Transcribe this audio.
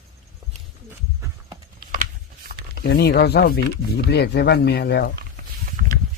เดี๋ยวนี้เขาเศร้าบีบเลขใส่บ้านแม่แล้ว